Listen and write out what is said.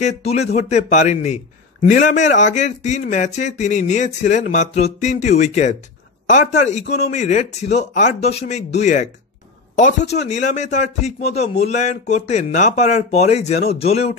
তুলে ধরতে পারেননি। নিলামের আগের 3 ম্যাচে তিনি নিয়েছিলেন মাত্র 3টি উইকেট, আর তার ইকোনমি রেট ছিল 8.21। অথচ নিলামে তার ঠিকমতো মূল্যায়ন করতে না পারার পরেই যেন জ্বলে উঠল।